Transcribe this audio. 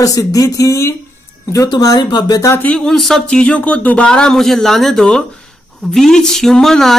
प्रसिद्धि थी, जो तुम्हारी भव्यता थी, उन सब चीजों को दोबारा मुझे लाने दो। Which human.